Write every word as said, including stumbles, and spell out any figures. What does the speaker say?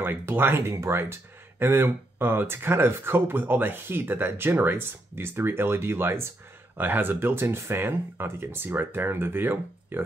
Like blinding bright. And then uh, to kind of cope with all the heat that that generates, these three L E D lights, uh, has a built-in fan. I don't know if you can see right there in the video. You have